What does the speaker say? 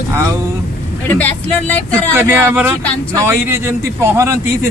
ଆଉ ଏଟା bachelor life ତାର। ସୁକନ୍ୟା ଆମର ନଈରେ ଯେମିତି ପହଁରନ୍ତି।